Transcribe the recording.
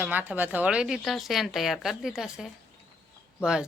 માથા બાથા વળવી દીધા છે અને તૈયાર કરી દીધા છે. બસ.